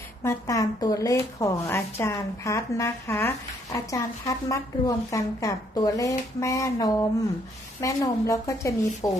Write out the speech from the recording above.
มาตามตัวเลขของอาจารย์พัดนะคะ อาจารย์พัดมัดรวมกันกับตัวเลขแม่นม แม่นมแล้วก็จะมีปู่